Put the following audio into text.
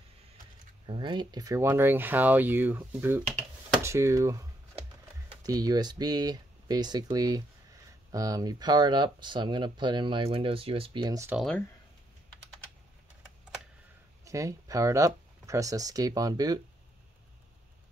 Alright, if you're wondering how you boot to the USB, basically you power it up. So I'm going to put in my Windows USB installer. Okay, power it up, press escape on boot.